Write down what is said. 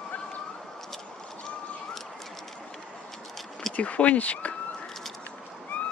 Потихонечку.